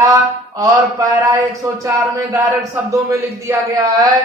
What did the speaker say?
और पैरा 104 में डायरेक्ट शब्दों में लिख दिया गया है।